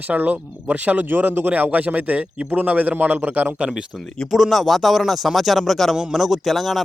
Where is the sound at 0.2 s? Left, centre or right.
Right.